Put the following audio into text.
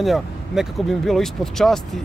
Nekako bi mi bilo ispod časti.